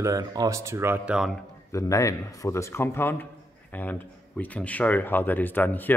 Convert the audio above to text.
And asked to write down the name for this compound, and we can show how that is done here.